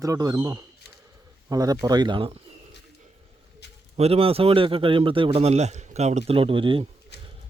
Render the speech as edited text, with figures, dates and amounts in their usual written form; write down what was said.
ത്തിലോട്ട് വരുമ്പോൾ വളരെ പുറകിലാണ്. ഒരു മാസം കൂടിയൊക്കെ കഴിയുമ്പോഴത്തേക്ക് ഇവിടെ നല്ല കാവടത്തിലോട്ട് വരികയും.